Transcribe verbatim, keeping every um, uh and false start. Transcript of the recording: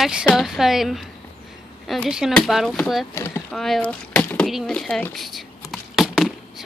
So if I'm, I'm just gonna bottle flip while reading the text.